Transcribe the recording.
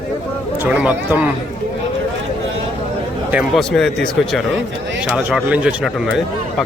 చూడండి, మొత్తం టెంపోస్ మీద తీసుకొచ్చారు. చాలా చోట్ల నుంచి వచ్చినట్టున్నాయి.